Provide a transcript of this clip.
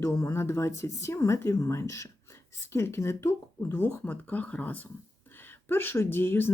Дому на 27 метрів менше. Скільки ниток у двох мотках разом? Першою дією.